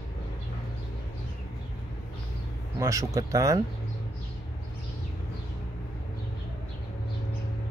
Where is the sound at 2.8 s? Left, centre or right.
Centre.